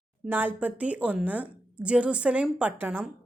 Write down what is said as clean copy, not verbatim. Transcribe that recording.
41. Jerusalem പട്ടണം.